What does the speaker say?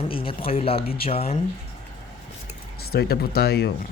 Ingat po kayo lagi dyan. Start na po tayo.